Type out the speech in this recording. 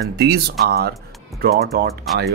And these are draw.io.